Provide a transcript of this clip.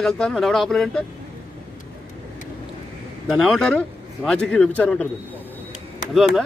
వెళ్తాను, నన్ను ఎవడ ఆపలేడంటే దాన్ని ఏమంటారు? రాజకీయ వ్యభిచారం అంటారు దాన్ని. అర్థమైందా?